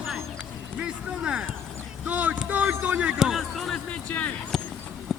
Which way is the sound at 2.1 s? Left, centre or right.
Centre.